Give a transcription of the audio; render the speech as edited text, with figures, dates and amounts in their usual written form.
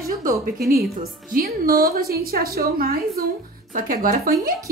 Ajudou, pequenitos. De novo a gente achou mais um, só que agora foi em equipe.